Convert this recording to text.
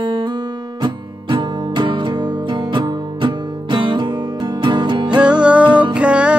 Hello,